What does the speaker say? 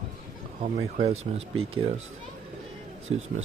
Har mig själv som en speakerröst. Ser ut som jag.